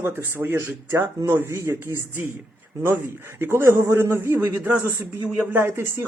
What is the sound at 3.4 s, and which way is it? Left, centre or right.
Speech, right.